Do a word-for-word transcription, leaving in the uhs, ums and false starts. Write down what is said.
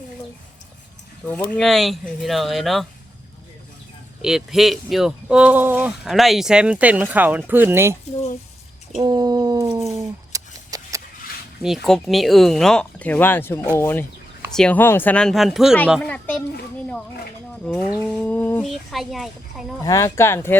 ตัวบักไงพี่น้องเอ้ยเนาะ เอ็ดเพบอยู่ โอ้อะไรอยู่ใช้มันเต้นมันเข่ามันพื้นนี่ โดย โอ้ มีกบมีอึ่งเนาะแถวบ้านชุมโอนี่ เสียงห้องสนั่นพันพืชบ่ ไข่มันน่ะเต็มอยู่ในหนองน่ะแม่นอน โอ้ มีไข่ใหญ่กับไข่น้อย หาการแถ